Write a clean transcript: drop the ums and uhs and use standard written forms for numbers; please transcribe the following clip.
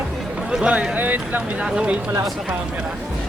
Boy, ay wait lang, may sasabihin pala ako sa camera.